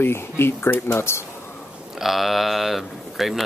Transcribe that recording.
Eat grape nuts? Grape nuts.